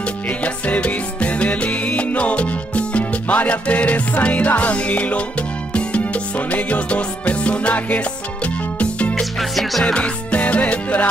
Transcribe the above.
Ella se viste de lino, María Teresa y Danilo, son ellos dos personajes. Siempre viste de traje.